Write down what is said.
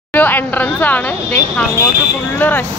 ഒരു എൻട്രൻസ് ആണ്. ഇതേ അങ്ങോട്ട് ഫുള്ള് റഷ്.